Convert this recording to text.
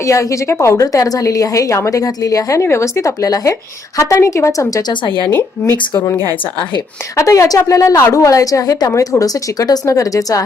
ही जी काही पावडर तयार झालेली आहे यामध्ये घातलेली आहे आणि व्यवस्थित आपल्याला हे हाताने किंवा चमच्याच्या साह्याने मिक्स करून घ्यायचं आहे. आता याचे आपल्याला लाडू वळायचे आहेत, त्यामुळे थोडंसं चिकट असणं गरजेचं आहे.